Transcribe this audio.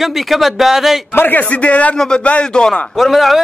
Afgembi ka badbaaday. Marka sideedaad ma badbaadi doonaa? War.